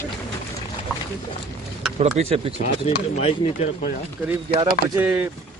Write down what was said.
थोड़ा पीछे पीछे। हाथ नीचे, माइक नीचे रखो यार। करीब 11 बजे।